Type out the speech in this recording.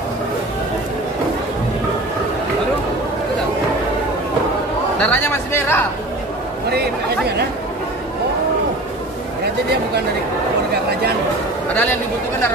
Aduh, darahnya masih merah. Mari, masih merah? Oh, berarti dia bukan dari keluarga kerajaan. Padahal yang dibutuhkan darah.